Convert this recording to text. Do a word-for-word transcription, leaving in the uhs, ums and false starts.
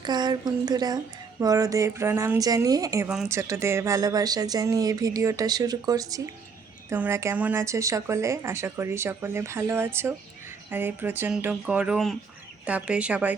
নমস্কার বন্ধুরা, বড়দের প্রণাম জানিয়ে এবং ছোটদের ভালোবাসা জানিয়ে ভিডিওটা শুরু করছি। তোমরা কেমন আছো সকলে? আশা করি সকলে ভালো আছো। আর এই প্রচণ্ড গরম তাপে সবাই।